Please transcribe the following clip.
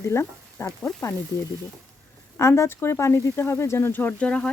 দিলাম, তারপর পানি দিয়ে দিব। আন্দাজ করে পানি দিতে হবে যেন ঝরঝরা হয়।